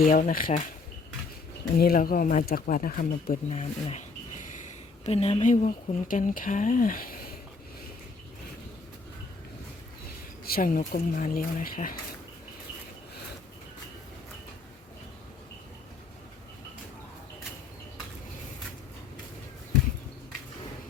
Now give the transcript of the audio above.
แล้วนะคะ อันนี้เราก็มาจากวัดนะคะ มาเปิดน้ำหน่อย เปิดน้ำให้วัวขุนกันค่ะ ช่างนกก็มาแล้วนะคะ